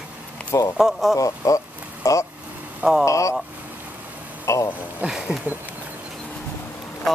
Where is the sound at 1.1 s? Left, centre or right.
Left.